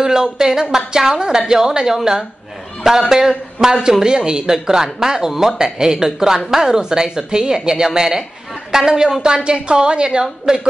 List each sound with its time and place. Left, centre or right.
0.0 s a woman's voice: centre